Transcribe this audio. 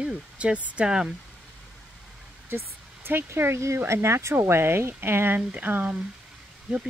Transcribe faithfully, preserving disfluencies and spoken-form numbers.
Just, um, just take care of you a natural way, and, um, you'll be